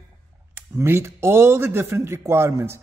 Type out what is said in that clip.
meet all the different requirements.